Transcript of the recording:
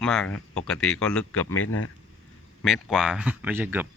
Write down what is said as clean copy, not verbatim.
มากครับปกติก็ลึกเกือบเมตรนะ เมตรกว่า ไม่ใช่เกือบ